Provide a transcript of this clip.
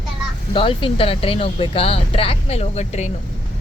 Dolphin ಥರ train ಹೋಗ್ಬೇಕಾ? Track ಮೇಲೆ ಹೋಗೋ ಟ್ರೈನು.